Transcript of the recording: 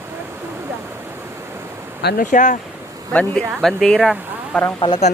Ano siya? Bandera? Bandera. Parang palatan.